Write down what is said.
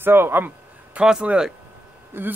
So I'm constantly like, is this